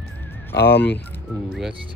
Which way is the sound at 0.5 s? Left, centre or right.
Left.